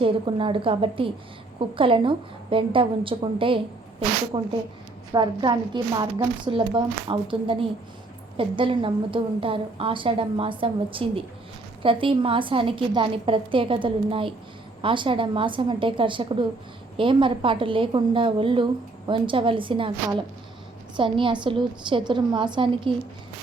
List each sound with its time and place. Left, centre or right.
0.0 s a woman's voice: right